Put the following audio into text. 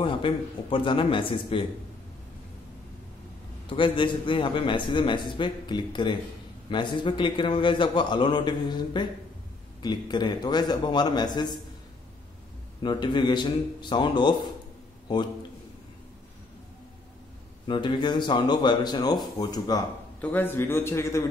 यहाँ पे ऊपर जाना है मैसेज पे। तो गाइस देख सकते हैं यहाँ पे मैसेज है, मैसेज पे क्लिक करें। मैसेज पे क्लिक करें तो गाइस आपको अलो नोटिफिकेशन पे क्लिक करें। तो गाइस अब हमारा message notification sound off हो, notification sound off vibration off हो चुका। तो गाइस वीडियो अच्छी लगी तो।